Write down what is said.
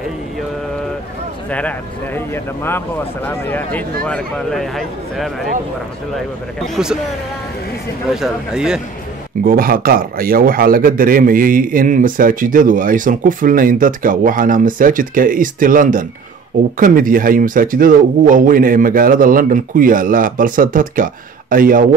Iyo Sahre Cabdilaahi iyo dhammaanba waa salaamayaa. Ciid mubaarak baan leeyahay. Asalaamu calaykum waraxmatullaahi wabarakaatu. Maasha Allah, haye. Goobaha qaar ayaa waxaa laga dareemayay in masaajidadu aysan ku filnayn dadka, waxaana masaajidka East London uu ka mid yahay masaajidada ugu waaweyn ee magaalada London ku yaala, balse dadka ayaa.